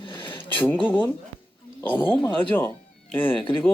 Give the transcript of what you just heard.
중국은 어마어마하죠. 예, 그리고.